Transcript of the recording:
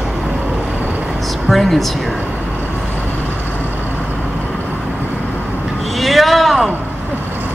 Spring is here. Yum!